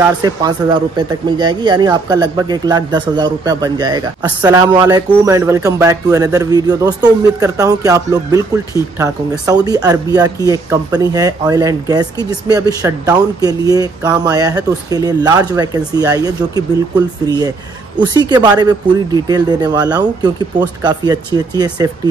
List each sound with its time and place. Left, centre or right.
0.2 s speech: centre
18.1 s speech: centre